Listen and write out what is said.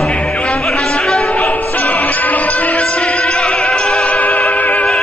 Miglior forse non sono io, il signor.